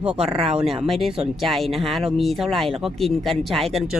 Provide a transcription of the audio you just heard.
พวกเราเนี่ยไม่ได้สนใจนะคะ เรามีเท่าไหร่เราก็กินกันใช้กันจน